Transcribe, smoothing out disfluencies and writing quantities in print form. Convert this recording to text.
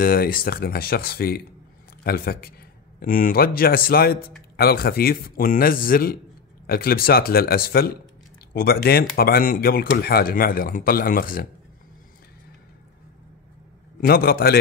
يستخدمها الشخص في الفك. نرجع slide على الخفيف وننزل الكليبسات للأسفل، وبعدين طبعا قبل كل حاجة معذرة نطلع المخزن، نضغط عليه.